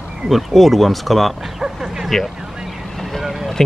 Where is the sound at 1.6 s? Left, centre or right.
Centre.